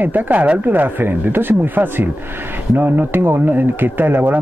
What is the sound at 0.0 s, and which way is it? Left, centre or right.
Speech, right.